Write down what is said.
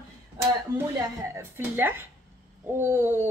مولاه فلاح.